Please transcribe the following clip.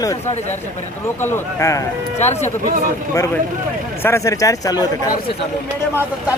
450 पर्यंत लोकल होत. 400 तर फिक्स होत. बरोबर, सरासरी 400 चालू होतं का? 400 चालू.